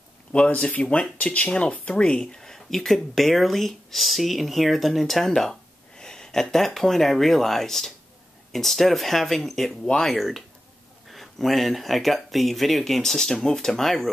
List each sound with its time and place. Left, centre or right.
0.3 s speech: centre